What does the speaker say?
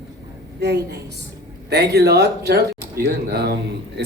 Very nice. Thank you, Lot. Gerald? Yun,